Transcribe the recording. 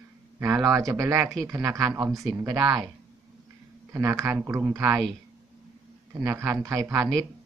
นะเราอาจจะไปแลกที่ธนาคารออมสินก็ได้ ธนาคารกรุงไทย ธนาคารไทยพาณิชย์